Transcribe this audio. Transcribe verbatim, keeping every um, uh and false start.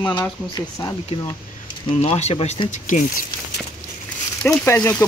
Manaus, como vocês sabem, que no, no norte é bastante quente. Tem um pezinho que eu